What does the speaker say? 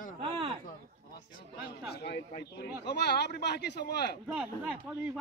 Vai. Samuel, abre mais aqui, Samuel. José, pode ir.